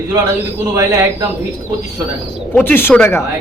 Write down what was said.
এই জোড়াটা যদি কোনো ভাইলে একদম ফিক্সড 2500 টাকা। 2500 টাকা।